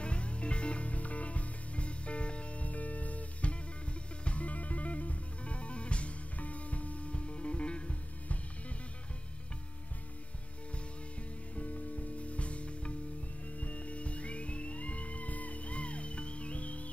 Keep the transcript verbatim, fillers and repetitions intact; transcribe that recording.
(no speech)